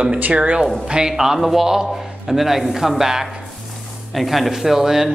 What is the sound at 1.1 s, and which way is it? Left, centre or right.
Speech, centre.